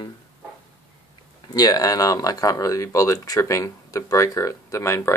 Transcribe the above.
Yeah, and I can't really be bothered tripping the breaker, the main breaker.